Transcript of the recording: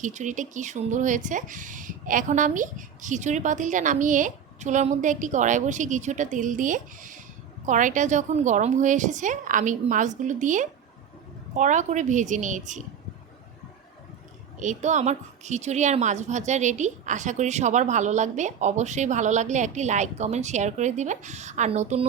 খিচুড়িটা কি সুন্দর হয়েছে। এখন আমি খিচুড়ি পাতিলটা নামিয়ে চুলার মধ্যে একটি কড়াই বসিয়ে কিছুটা তেল দিয়ে, কড়াইটা যখন গরম হয়ে এসেছে আমি মাছগুলো দিয়ে কড়া করে ভেজে নিয়েছি। এই তো আমার খিচুড়ি আর মাছ ভাজা রেডি। আশা করি সবার ভালো লাগবে। অবশ্যই ভালো লাগলে একটি like, comment, share করে দিবেন। আর নতুন।